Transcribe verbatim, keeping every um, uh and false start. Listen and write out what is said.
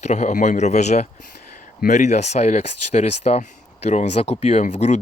Trochę o moim rowerze Merida Silex czterysta, którą zakupiłem w grudniu.